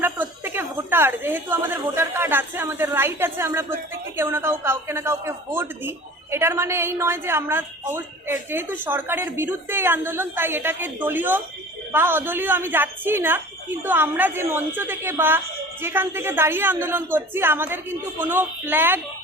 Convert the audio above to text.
আমরা প্রত্যেকে ভোটার, যেহেতু আমাদের ভোটার কার্ড আছে, আমাদের রাইট আছে, আমরা প্রত্যেককে কেউ না কাউকে না কাউকে ভোট দিই। এটার মানে এই নয় যে আমরা যেহেতু সরকারের বিরুদ্ধে এই আন্দোলন, তাই এটাকে দলীয় বা অদলীয় আমি যাচ্ছি না, কিন্তু আমরা যে মঞ্চ থেকে বা যেখান থেকে দাঁড়িয়ে আন্দোলন করছি, আমাদের কিন্তু কোনো ফ্ল্যাগ।